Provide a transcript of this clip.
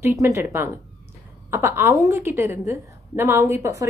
Treatment எடுப்பாங்க. அப்போ அவங்க கிட்ட இருந்து நம்ம அவங்க இப்போ ஃபார்